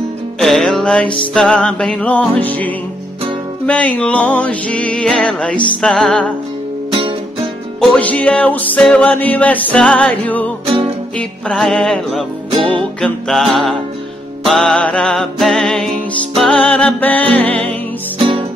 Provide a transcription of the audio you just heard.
Ela está bem longe, bem longe ela está. Hoje é o seu aniversário e pra ela vou cantar. Parabéns, parabéns.